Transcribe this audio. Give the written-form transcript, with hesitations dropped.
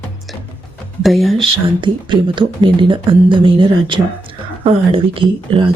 దయ, శాంతి, ప్రేమతో నిండిన అందమైన రాజ్యం. ఆ అడవికి రాజు.